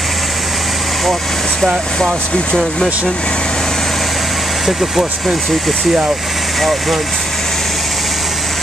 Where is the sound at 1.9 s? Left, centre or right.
Centre.